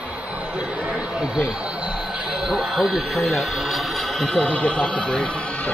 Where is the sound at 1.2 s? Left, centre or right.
Centre.